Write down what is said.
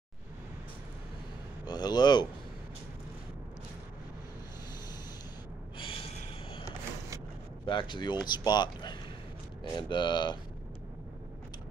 Well, hello. Back to the old spot, and